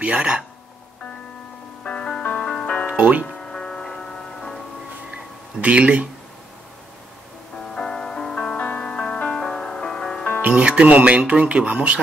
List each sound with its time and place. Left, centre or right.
0.0 s speech: right
1.9 s music: centre
2.9 s speech: right
3.3 s music: centre
5.1 s a sound: right
7.7 s music: centre
8.5 s music: left
8.8 s music: centre
10.4 s speech: right